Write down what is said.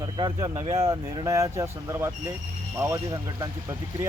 सरकारच्या नव्या निर्णयाच्या संदर्भातले माओवादी संघटनांची प्रतिक्रिया.